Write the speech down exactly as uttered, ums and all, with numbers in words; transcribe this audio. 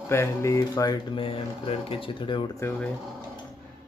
पहली फाइट में एम्परर के चिथड़े उड़ते हुए।